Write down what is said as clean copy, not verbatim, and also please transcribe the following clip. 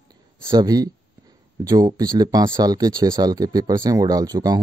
सभी जो पिछले 5 साल के 6 साल के पेपर्स हैं वो डाल चुका हूँ।